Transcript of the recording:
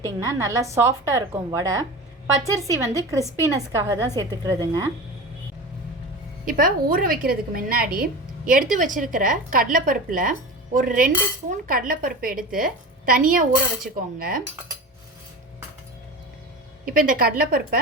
நல்லா சாஃப்டாக இருக்கும் வடை. பச்சரிசி வந்து கிறிஸ்பினஸ்க்காக தான் சேர்த்துக்கிறதுங்க. இப்போ ஊற வைக்கிறதுக்கு முன்னாடி எடுத்து வச்சிருக்கிற கடலைப்பருப்பில் ஒரு 2 ஸ்பூன் கடலைப்பருப்பு எடுத்து தனியாக ஊற வச்சுக்கோங்க. இப்போ இந்த கடலைப்பருப்பை